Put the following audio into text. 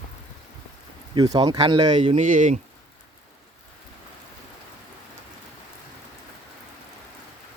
อยู่สองคันเลยอยู่นี่เอง